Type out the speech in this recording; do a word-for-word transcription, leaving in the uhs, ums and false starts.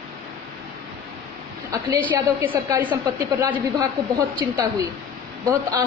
अखिलेश यादव के सरकारी संपत्ति पर राज्य विभाग को बहुत चिंता हुई, बहुत।